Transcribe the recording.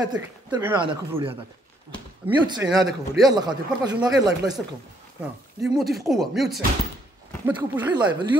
تربح معنا couvre-lit هذاك 190، هذا couvre-lit. يلا خاطي بارطاجوا لنا غير live الله يستركم. ها les motifs قوة 190، ما تكوبوش غير live اليوم.